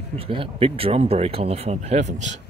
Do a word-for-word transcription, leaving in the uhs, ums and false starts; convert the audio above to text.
Look at that big drum brake on the front, heavens.